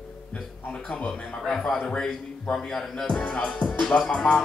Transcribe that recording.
Just on the come up, man. My grandfather raised me, brought me out of nothing. I lost my mom.